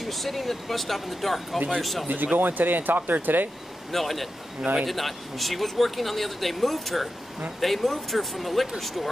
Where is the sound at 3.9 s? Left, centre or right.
Centre.